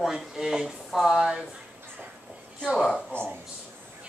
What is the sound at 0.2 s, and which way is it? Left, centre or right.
A man's voice, centre.